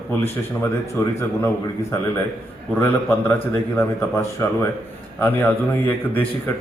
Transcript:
Police स्टेशनमध्ये चोरीचा गुन्हा उघडकीस आलेला आहे. उरलेल्या 15चे देखील आम्ही तपास चालू आहे आणि अजूनही एक देशी कट्टा.